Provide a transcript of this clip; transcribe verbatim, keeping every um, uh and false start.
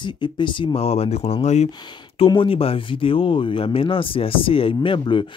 Epesi mawa, bandeko na ngai. Tomoni bavideo ya menace ya se ya immeuble.